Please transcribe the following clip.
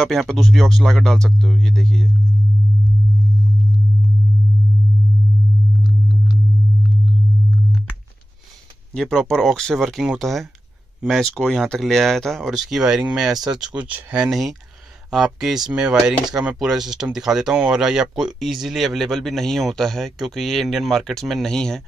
आप यहाँ पर दूसरी ऑक्स लाकर डाल सकते हो। ये देखिए, ये प्रॉपर ऑक्स से वर्किंग होता है। मैं इसको यहाँ तक ले आया था और इसकी वायरिंग में ऐसा कुछ है नहीं। आपके इसमें वायरिंग्स का मैं पूरा सिस्टम दिखा देता हूँ। और ये आपको ईजिली अवेलेबल भी नहीं होता है क्योंकि ये इंडियन मार्केट्स में नहीं है।